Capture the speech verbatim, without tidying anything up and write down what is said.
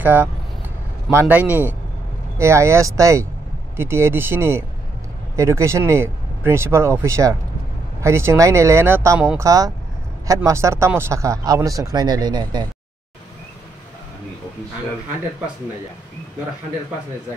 Kha Mandai ni A I S tei T T A D C ni education ni principal officer. Phaidi chwng nai nailaino tamo wngkha, headmaster tamo sakha, abono chwng khnai nailainai. Ang hundred percent naiya, nora hundred percent.